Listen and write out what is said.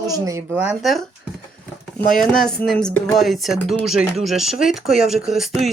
Потужний блендер. Майонез ним збивається дуже і дуже швидко. Я вже користуюсь.